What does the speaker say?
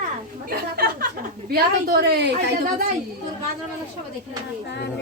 বিয়া তো তোরে, তাই তো বলছি। তোর গাজর বাজার সব দেখে।